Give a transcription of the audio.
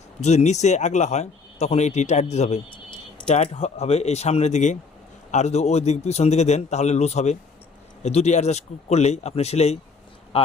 যদি নিচে আগলা হয় তখন এটি টাইট দিতে হবে, টাইট হবে এই সামনের দিকে, আর যদি ওই দিক পিছন দিকে দেন তাহলে লুজ হবে। এই দুটি অ্যাডজাস্ট করলেই আপনি সেলাই।